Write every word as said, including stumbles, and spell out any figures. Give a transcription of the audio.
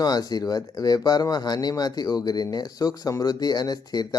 આશીર્વાદ વેપારમાં હાનિમાંથી ઉગરીને સુખ, સમૃદ્ધિ અને સ્થિરતા.